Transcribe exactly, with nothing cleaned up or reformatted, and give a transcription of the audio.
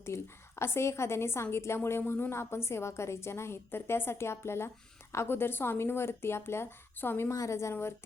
असं एखाद्याने सांगितल्यामुळे म्हणून आपण सेवा करायच्या नाहीत. तर त्यासाठी आपल्याला अगोदर स्वामींवरती, आपल्या स्वामी महाराजांवरती.